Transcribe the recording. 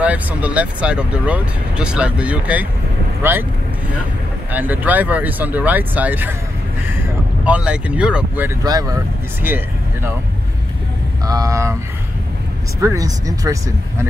Drives on the left side of the road, just like the UK, right? Yeah. And the driver is on the right side, unlike in Europe where the driver is here, you know. It's very interesting and